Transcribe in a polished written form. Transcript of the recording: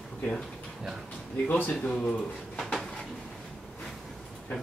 Okay. Yeah. It goes into.